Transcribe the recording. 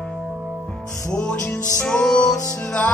Forging swords of